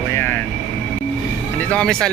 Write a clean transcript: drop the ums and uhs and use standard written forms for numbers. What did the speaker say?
Ayan. Andito kami sa